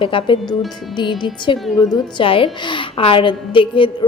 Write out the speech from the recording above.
কাপে দুধ দিয়ে দিচ্ছে, গুঁড়ো দুধ চায়ের। আর দেখে।